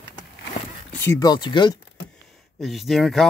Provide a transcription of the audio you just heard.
Seat belts are good. Is your steering column.